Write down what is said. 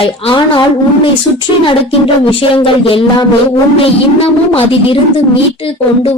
ஆனால் உன்னை சுற்றி நடக்கின்ற விஷயங்கள் எல்லாமே உன்னை இன்னமும் அதிலிருந்து மீட்டு கொண்டு